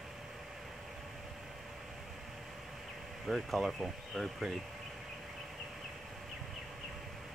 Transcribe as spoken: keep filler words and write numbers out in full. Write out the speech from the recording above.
Very colorful, very pretty.